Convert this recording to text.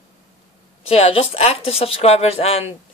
So yeah, just active subscribers and